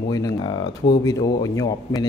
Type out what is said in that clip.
មួយនឹងធ្វើវីដេអូឲ្យញាប់មាន។